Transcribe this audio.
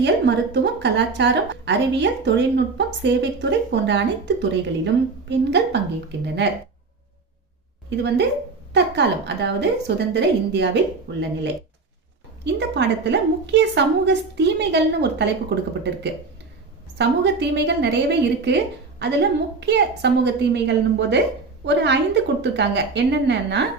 மருத்துவம், கலாச்சாரம், அறிவியல், தொழில்நுட்பம், சேவைத்துறை போன்ற அனைத்து துறைகளிலும் பெண்கள் பங்கேற்கின்றனர். இது தற்காலம், அதாவது சுதந்திர இந்தியாவில் உள்ள நிலை. இந்த பாடத்துல முக்கிய சமூக தீமைகள்னு ஒரு தலைப்பு கொடுக்கப்பட்டிருக்கு. சமூக தீமைகள் நிறையவே இருக்கு. அதுல முக்கிய சமூக தீமைகள்னும் போது ஒரு 5 கொடுத்துருக்காங்க. என்னென்னா,